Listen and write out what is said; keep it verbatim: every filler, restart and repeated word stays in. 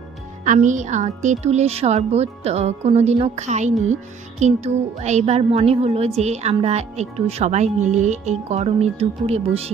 আমি তেঁতুলের শরবত কোনোদিনও খাইনি, কিন্তু এবার মনে হলো যে আমরা একটু সবাই মিলে এই গরমে দুপুরে বসে।